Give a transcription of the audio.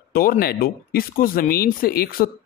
Tornado इसको ज़मीन से 100।